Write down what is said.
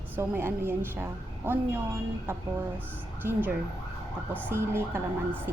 So may ano yan siya, onion, tapos ginger, tapos sili, kalamansi.